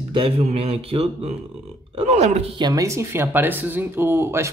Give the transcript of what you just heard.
Devilman aqui, eu não lembro o que que é, mas enfim, aparece as